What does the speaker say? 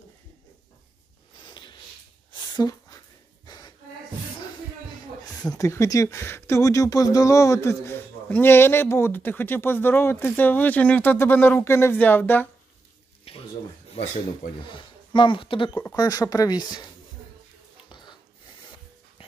Ти хотів поздороватись. Ні, я не буду. Ти хотів поздороватися, вийшов, ніхто тебе на руки не взяв, да? Машину понюхав. Мам, тобі кое-що привіз.